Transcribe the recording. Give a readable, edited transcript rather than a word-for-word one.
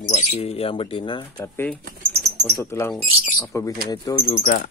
Buat si yang betina, tapi untuk tulang pubisnya itu juga.